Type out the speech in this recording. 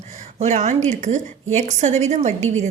ஒரு ஆண்டிற்கு எக்ஸ் சதவீதம் வட்டி வீதத்தில்.